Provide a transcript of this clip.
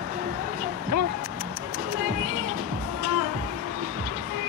Come on.